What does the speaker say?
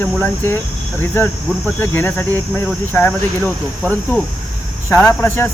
मुलांचे रिझल्ट गुणपत्र घेण्यासाठी 1 मे रोजी शाळेमध्ये गेलो होतो, परंतु शाळा प्रशासन.